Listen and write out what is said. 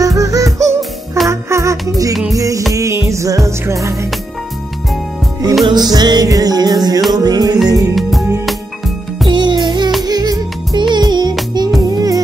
Jesus Christ. He will save you if you believe.